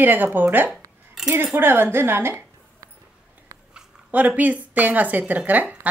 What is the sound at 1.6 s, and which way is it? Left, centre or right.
Speech, right.